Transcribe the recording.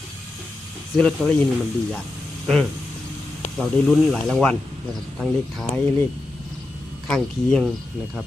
ซื้อลอตเตอรี่นี่มันดีอย่าง เราได้ลุ้นหลายรางวัลนะครับ ทั้งเลขท้ายเลข ข้างเคียงนะครับ